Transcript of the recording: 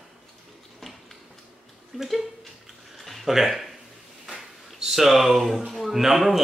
Number two. Okay. So number